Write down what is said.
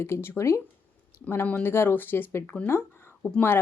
ఉడికించుకొని మనం ముందుగా రోస్ట్ చేసి పెట్టుకున్న ఉప్మా.